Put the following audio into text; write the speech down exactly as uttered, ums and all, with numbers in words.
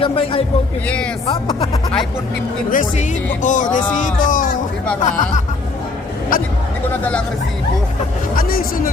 Yan ba yung iPhone fifteen? Yes. iPhone fifteen. Resibo. Oh, resibo. Di ba nga? Hindi, hindi ko nadala ang resibo. Ano yung sunod?